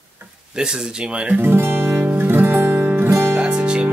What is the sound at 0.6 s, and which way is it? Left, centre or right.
Speech, centre.